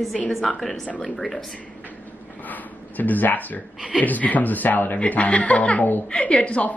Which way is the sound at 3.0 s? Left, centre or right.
Left.